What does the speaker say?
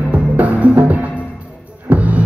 (no speech)